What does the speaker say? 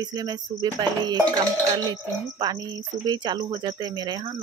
इसलिए मैं सुबह पहले ये काम कर लेती हूँ। पानी सुबह ही चालू हो जाता है मेरे यहाँ।